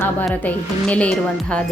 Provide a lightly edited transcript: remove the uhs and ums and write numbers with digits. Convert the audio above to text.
ಮಹಾಭಾರತ ಹಿನ್ನೆಲೆ ಇರುವಂತಹ.